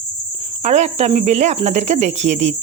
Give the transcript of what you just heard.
আরও একটা আমি বেলে আপনাদেরকে দেখিয়ে দিচ্ছি।